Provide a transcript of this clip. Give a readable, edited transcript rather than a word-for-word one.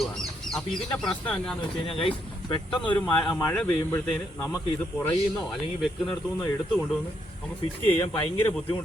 അപ്പോൾ ഇതിന്റെ പ്രശ്നം എന്താണെന്ന് വെച്ച് കഴിഞ്ഞാൽ ഗൈസ്, പെട്ടെന്ന് ഒരു മഴ പെയ്യുമ്പോഴത്തേന് നമുക്ക് ഇത് പുറയുന്നോ അല്ലെങ്കിൽ വെക്കുന്നിടത്തു നിന്നോ എടുത്തു കൊണ്ടുവന്ന് നമുക്ക് ഫിറ്റ് ചെയ്യാൻ ഭയങ്കര ബുദ്ധിമുട്ടാണ്.